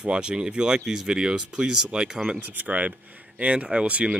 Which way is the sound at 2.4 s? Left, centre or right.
Right.